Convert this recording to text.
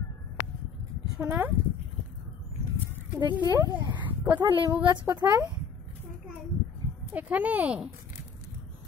সোনা দেখি কোথায় লেবু গাছ, কোথায়? এখানে।